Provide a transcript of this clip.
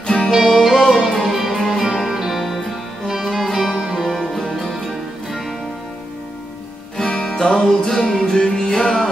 Daldım dünya.